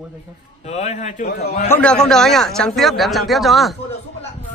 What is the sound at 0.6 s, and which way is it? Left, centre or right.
A man's voice, left.